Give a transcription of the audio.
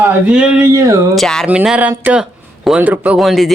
ಚಾರ್ಮಿನಾರ್ ಅಂತ 1 ರೂಪಾಯಿಗೆ ಒಂದಿದೆ.